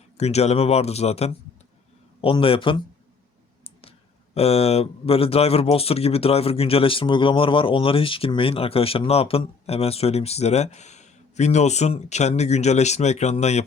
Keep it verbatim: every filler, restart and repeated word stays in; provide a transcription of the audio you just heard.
Güncelleme vardır zaten. Onu da yapın. Ee, böyle Driver Booster gibi driver güncelleştirme uygulamaları var. Onlara hiç girmeyin arkadaşlar. Ne yapın? Hemen söyleyeyim sizlere. Windows'un kendi güncelleştirme ekranından yapın.